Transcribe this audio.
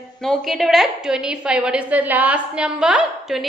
നോക്കിയിട്ട് ഇവിടെ 25. What is the last number? 20.